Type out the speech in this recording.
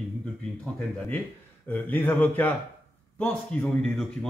Depuis une trentaine d'années. Les avocats pensent qu'ils ont eu des documents.